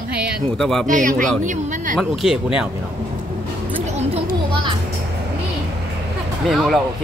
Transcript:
ฮู้แต่ว่าเมนูเรานี่มันโอเคกูแนวพี่น้อง มันจะอมชมพูบ่ล่ะ นี่ เมนูเราโอเค